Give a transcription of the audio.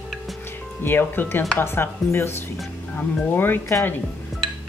E é o que eu tento passar para meus filhos, amor e carinho.